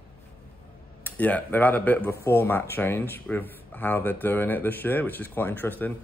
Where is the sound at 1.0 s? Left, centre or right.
Centre.